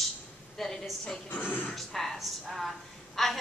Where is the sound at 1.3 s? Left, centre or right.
Left.